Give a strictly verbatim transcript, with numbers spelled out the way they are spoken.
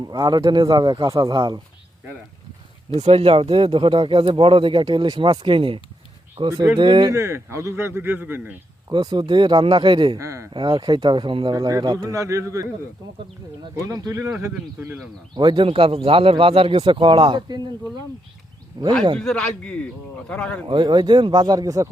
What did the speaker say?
আড়তে নিয়ে যাবে কাঁচা ঝাল নিয়ে চল যাও, দিয়ে দুশো টাকা কেজি বড় দিকে একটা ইলিশ মাছ কিনে কচু দিয়ে কচু দিয়ে রান্না করে আর খাইতে হবে সন্ধ্যাবেলা রাতে। ওই দিন ঝালের বাজার গেছে কড়া, বুঝলেন? ওই ওই দিন বাজার গেছে।